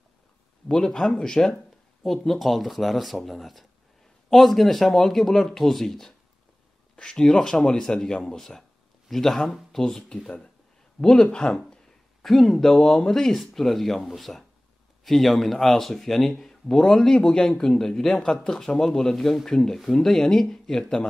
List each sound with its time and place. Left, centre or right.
0.7 s speech: centre
2.0 s a man's voice: centre
7.0 s speech: centre
8.4 s speech: centre
12.2 s a man's voice: centre